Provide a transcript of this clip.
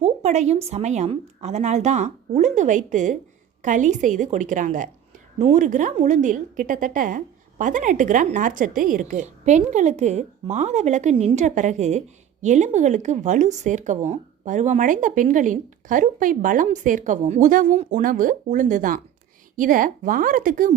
பூப்படையும் சமயம், அதனால்தான் உளுந்து வைத்து களி செய்து கொடுக்கிறாங்க. 100 கிராம் உளுந்தில் கிட்டத்தட்ட 18 கிராம் நார்ச்சத்து இருக்குது. பெண்களுக்கு மாதவிலக்கு நின்ற பிறகு எலும்புகளுக்கு வலு சேர்க்கவும், பருவமடைந்த பெண்களின் கருப்பை பலம் சேர்க்கவும் உதவும் உணவு உளுந்து தான். இதை வாரத்துக்கு